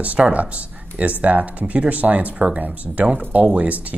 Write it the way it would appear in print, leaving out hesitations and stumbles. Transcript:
Startups is that computer science programs don't always teach.